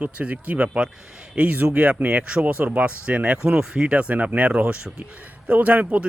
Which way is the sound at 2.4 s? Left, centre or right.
Right.